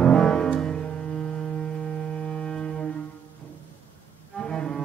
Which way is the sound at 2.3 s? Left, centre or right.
Left.